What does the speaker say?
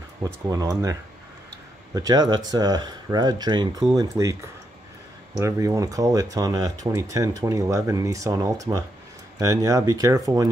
what's going on there. But yeah, that's a rad drain, coolant leak, whatever you want to call it, on a 2010, 2011 Nissan Altima. And yeah, be careful when